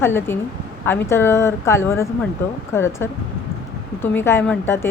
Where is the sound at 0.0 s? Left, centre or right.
Centre.